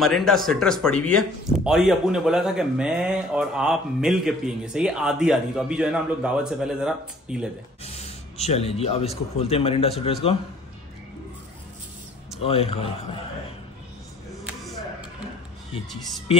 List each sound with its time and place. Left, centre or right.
0.0 s speech: centre
7.8 s speech: centre
12.4 s speech: centre
14.4 s a sound: centre